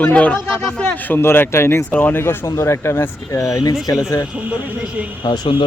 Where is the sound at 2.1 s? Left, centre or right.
Left.